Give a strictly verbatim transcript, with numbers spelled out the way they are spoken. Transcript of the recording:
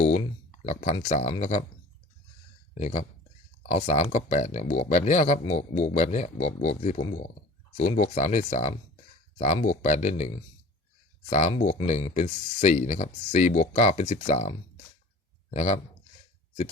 ศูนย์หลักพันสามนะครับ นี่ครับ เอาสามกับแปดเนี่ยบวกแบบนี้ครับบวกบวกแบบนี้บวกบวกที่ผมบวกศูนย์บวกสามได้สาม สามบวกแปดได้หนึ่ง สามบวกหนึ่งเป็นสี่นะครับสี่บวกเก้าเป็นสิบสาม นะครับ